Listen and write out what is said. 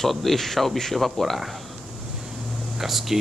Só deixar o bicho evaporar. Casquei.